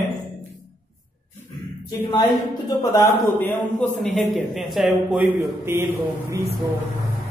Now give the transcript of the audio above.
चिकनाई युक्त जो पदार्थ होते हैं उनको स्नेहक कहते हैं, चाहे वो कोई भी हो, तेल हो, ग्रीस हो।